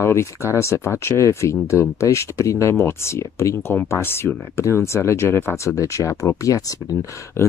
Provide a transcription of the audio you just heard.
Valorificarea se face, fiind în Pești, prin emoție, prin compasiune, prin înțelegere față de cei apropiați, prin